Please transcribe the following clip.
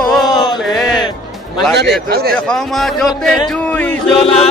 বলে। লাগে সমাজতে জুই জ্বলা।